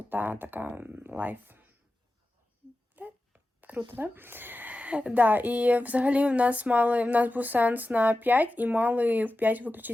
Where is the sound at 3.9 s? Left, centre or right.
Right.